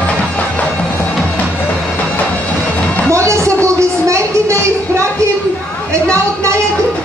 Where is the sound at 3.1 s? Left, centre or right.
Right.